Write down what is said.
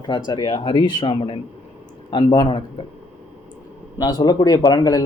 ஆச்சாரியா ஹரீஷ் ராமனின் அன்பான வணக்கங்கள். நான் சொல்லக்கூடிய பலன்கள்.